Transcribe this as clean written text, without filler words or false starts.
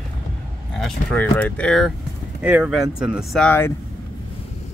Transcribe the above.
Ashtray right there. Air vents on the side.